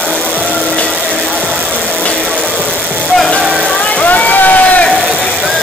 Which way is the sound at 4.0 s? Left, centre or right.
Left.